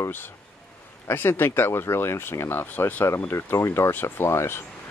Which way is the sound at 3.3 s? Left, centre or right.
Left.